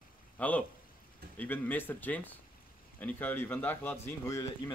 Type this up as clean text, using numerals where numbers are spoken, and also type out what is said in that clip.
Hallo, ik ben meester James en ik ga jullie vandaag laten zien hoe jullie iemand